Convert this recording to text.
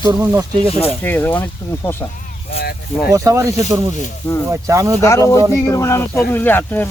তরমুজ নষ্ট হয়ে গেছে। নষ্ট হয়ে গেছে অনেক, ফসা। পচা বাড়িছে তরমুজে। ও আচ্ছা, আমিও দেখলাম যে অনেক তরমুজ। মানে তরমুজ।